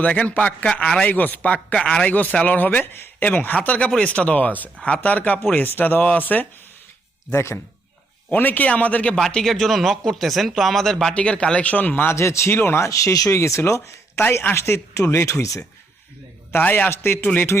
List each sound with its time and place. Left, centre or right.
0.0 s a man's voice: left
3.2 s speech: left
7.3 s speech: left
8.3 s speech: left
9.3 s speech: centre
11.1 s a man's voice: left
11.9 s speech: left
14.2 s speech: left
16.5 s a man's voice: left
16.9 s speech: left
17.5 s speech: left